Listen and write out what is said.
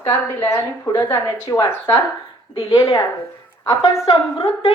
दिलाय आणि पुढे जाण्याची वाटचाल दिलेली आहे. आपण समृद्ध.